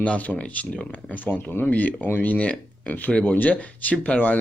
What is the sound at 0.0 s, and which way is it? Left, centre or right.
Speech, left.